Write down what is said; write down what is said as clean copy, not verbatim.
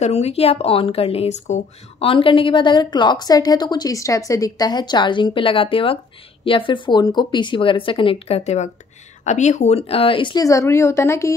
करूँगी कि आप ऑन कर लें इसको। ऑन करने के बाद अगर क्लॉक सेट है तो कुछ इस टाइप से दिखता है चार्जिंग पे लगाते वक्त या फिर फ़ोन को पीसी वगैरह से कनेक्ट करते वक्त। अब ये इसलिए ज़रूरी होता है ना कि।